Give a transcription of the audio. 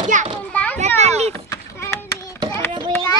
Ya está listo. Pero voy a